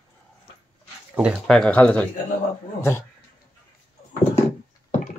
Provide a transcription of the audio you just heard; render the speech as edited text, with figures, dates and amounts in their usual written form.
दे, काय का खाल चल। चल।